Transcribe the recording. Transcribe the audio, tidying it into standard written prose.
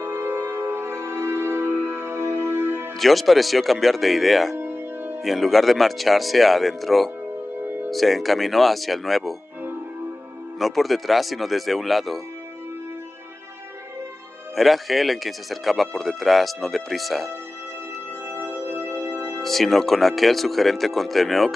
George pareció cambiar de idea, y en lugar de marcharse adentro, se encaminó hacia el nuevo, no por detrás, sino desde un lado. Era Helen quien se acercaba por detrás, no deprisa, sino con aquel sugerente contenido.